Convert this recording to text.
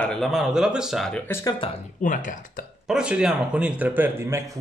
La mano dell'avversario e scartargli una carta. Procediamo con il 3 per di Mech.